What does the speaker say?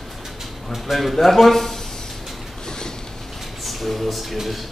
Wanna play with that one? It's still a little skittish.